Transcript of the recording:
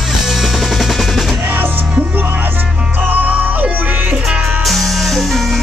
This was all we had.